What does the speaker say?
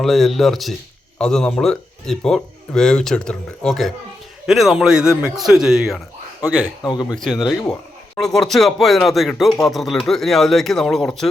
എല്ലിറച്ചി അത് നമ്മൾ ഇപ്പോൾ വേവിച്ചെടുത്തിട്ടുണ്ട്. ഓക്കെ, ഇനി നമ്മൾ ഇത് മിക്സ് ചെയ്യുകയാണ്. ഓക്കെ, നമുക്ക് മിക്സ് ചെയ്യുന്നതിലേക്ക് പോകാം. നമ്മൾ കുറച്ച് കപ്പ ഇതിനകത്തേക്ക് ഇട്ടു, പാത്രത്തിലിട്ടു. ഇനി അതിലേക്ക് നമ്മൾ കുറച്ച്